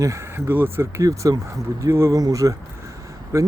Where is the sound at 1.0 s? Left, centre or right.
Right.